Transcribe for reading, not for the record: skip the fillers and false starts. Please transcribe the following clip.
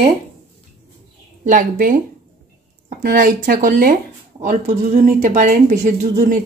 লাগবে। আপনারা ইচ্ছা করলে অল্প দুধও নিতে পারেন, বেশি দুধও নিতে।